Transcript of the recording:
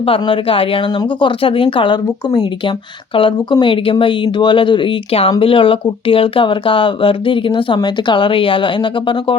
പറഞ്ഞൊരു കാര്യമാണ്, നമുക്ക് കുറച്ചധികം കളർ ബുക്ക് മേടിക്കാം. കളർ ബുക്ക് മേടിക്കുമ്പോൾ ഇതുപോലെ ഈ ക്യാമ്പിലുള്ള കുട്ടികൾക്ക് അവർക്ക് ആ വെറുതെ ഇരിക്കുന്ന സമയത്ത് കളർ ചെയ്യാമല്ലോ എന്നൊക്കെ പറഞ്ഞ്.